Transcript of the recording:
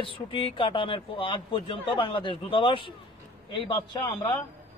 ছুটি কাটানোর আগ পর্যন্ত বাংলাদেশ দূতাবাস এই বাচ্চা আমরা।